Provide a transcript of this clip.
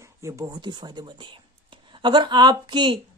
ये बहुत ही फायदेमंद है। अगर आपकी